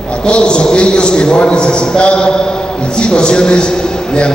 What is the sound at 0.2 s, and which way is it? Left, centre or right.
A man's voice, left.